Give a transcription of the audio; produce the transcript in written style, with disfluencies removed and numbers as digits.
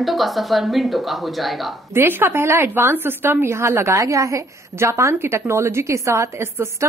घंटों का सफर मिनटों का हो जाएगा। देश का पहला एडवांस सिस्टम यहां लगाया गया है। जापान की टेक्नोलॉजी के साथ इस सिस्टम।